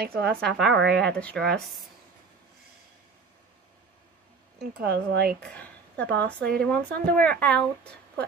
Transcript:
Like the last half hour I had to stress. Because, like, the boss lady wants underwear out, put.